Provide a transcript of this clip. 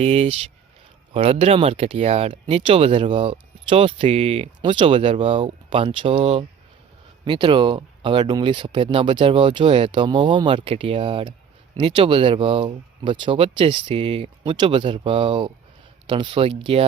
Vadodara market yard નીચો બજાર ભાવ 100થી ઊંચો બજાર ભાવ 500. મિત્રો, હવે ડુંગળી સફેદના બજાર ભાવ જોઈએ તો મહુવા માર્કેટ યાર્ડ નીચો બજાર ભાવ 225થી ઊંચો બજાર ભાવ 311.